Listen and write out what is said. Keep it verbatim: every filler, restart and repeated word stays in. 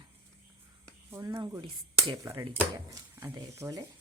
ഒന്നും കൂടി സ്റ്റേപ്ലർ അടിക്കുക അതേപോലെ.